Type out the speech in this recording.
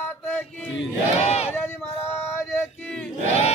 की जय, महाराज की।